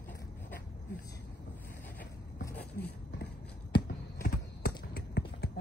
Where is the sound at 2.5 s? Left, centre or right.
Left.